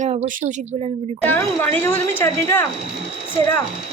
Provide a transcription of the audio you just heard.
অবশ্যই উচিত বলে আমি মনে করি। দারুণ বানিয়েছো তুমি চাটনিটা, সেরা।